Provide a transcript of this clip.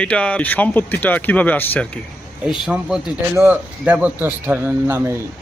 এটা সম্পত্তিটা কিভাবে আসছে আর কি? এই সম্পত্তিটা হলো দেবত্ব স্থানের নামেই।